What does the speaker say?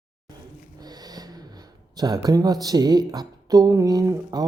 자, 그림과 같이 합동인.